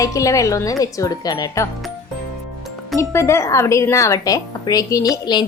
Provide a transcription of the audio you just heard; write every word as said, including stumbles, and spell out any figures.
അതിലേക്കുള്ള വെള്ളം ഒന്ന് വെച്ച് കൊടുക്കുകയാണ് കേട്ടോ. ഇനിയിപ്പോൾ ഇത് അവിടെ ഇരുന്നാവട്ടെ. അപ്പോഴേക്കും ഇനി ലഞ്ച്.